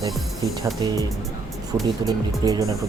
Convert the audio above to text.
পিঠ হাতে ফুটিয়ে তোলেন প্রিয়জনের প্রতি।